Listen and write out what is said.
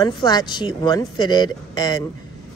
One flat sheet, one fitted, and